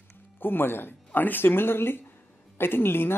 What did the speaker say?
खूप मजा आली. आणि similarly I think Leena.